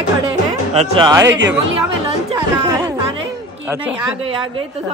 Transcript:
खड़े हैं। अच्छा, आएगी अभी। ढोली हमें ललचा रहा है सारे कि नहीं आ गए आ गए, तो सब।